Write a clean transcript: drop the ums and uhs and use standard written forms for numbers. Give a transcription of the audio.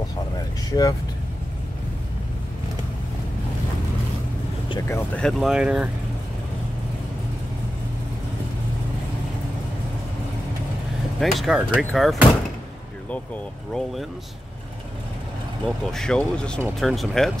Automatic shift. Check out the headliner. Nice car, great car for your local roll-ins, local shows. This one will turn some heads.